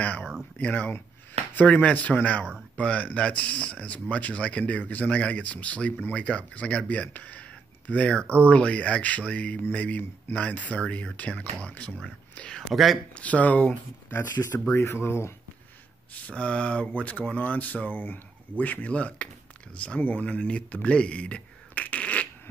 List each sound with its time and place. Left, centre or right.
0.2 s a sound: centre
0.6 s speech: left
12.4 s a sound: left
12.7 s speech: centre
13.1 s speech: left
14.9 s speech: left
16.1 s speech: left